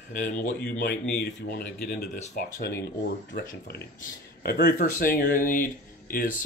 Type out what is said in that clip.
And what you might need if you want to get into this foxhunting or direction finding. My very first thing you're going to need is